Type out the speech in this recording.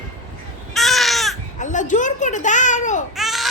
আল্লাহ, জোর করে দাও আরো।